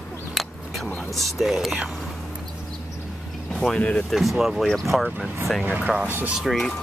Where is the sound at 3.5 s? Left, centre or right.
Centre.